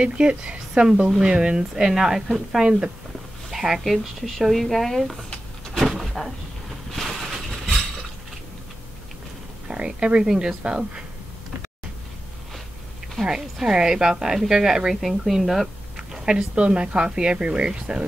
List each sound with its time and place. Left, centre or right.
0.0 s speech: right
1.9 s a woman's voice: centre
5.8 s a sound: centre
9.7 s speech: centre
13.2 s a woman's voice: centre
16.3 s speech: centre